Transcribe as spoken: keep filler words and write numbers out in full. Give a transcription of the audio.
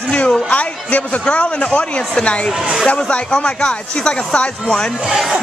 Knew I there was a girl in the audience tonight that was like, oh my God, she's like a size one.